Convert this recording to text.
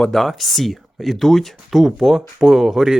Всі йдуть тупо по горі.